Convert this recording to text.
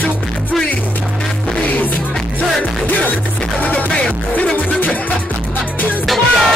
2, 3, and freeze, and turn, hit him with the bam, hit him with the bam.